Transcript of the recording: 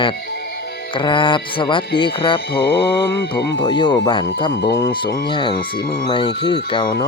กราบสวัสดีครับผม ผมพ่อโยบ้านคำบง สงยาง ศรีเมืองใหม่คือเก่าเนาะ